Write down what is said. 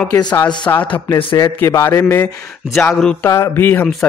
के साथ साथ अपने सेहत के बारे में जागरूकता भी हम।